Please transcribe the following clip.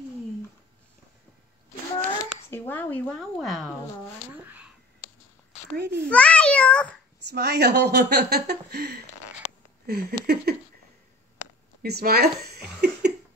Say wowie wow wow. Pretty. Smile. Smile. You smile?